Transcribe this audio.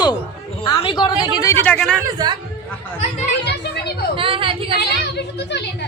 আমি ঘরে দেখি তো এটি থাকে না। হ্যাঁ হ্যাঁ, ঠিক আছে।